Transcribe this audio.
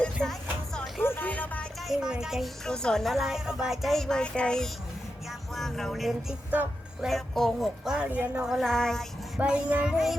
ไม่ใจกูสอนอะไรสบายใจสบายใจ เรียนTikTok แล้วโกหกว่าเรียนออนไลน์ใบงานให้